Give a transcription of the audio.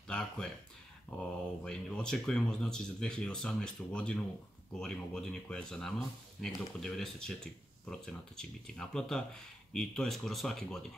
Tako je. Očekujemo, znači, za 2018. godinu, govorimo o godini koja je za nama, negde oko 94% će biti naplata i to je skoro svake godine.